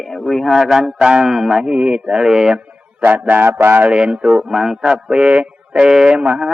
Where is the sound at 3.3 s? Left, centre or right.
Right.